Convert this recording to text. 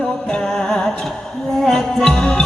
โอกาสแลกใจ